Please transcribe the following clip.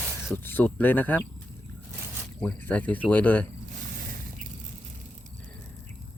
สุดๆเลยนะครับ โอ้ยใส่สวยๆเลย